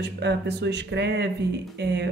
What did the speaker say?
A pessoa escreve.